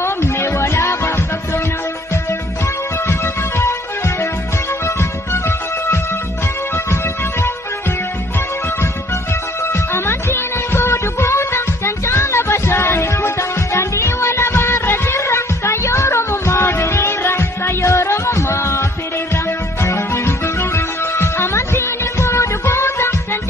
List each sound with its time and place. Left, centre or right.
0.0 s music: left
3.1 s music: left
9.9 s music: left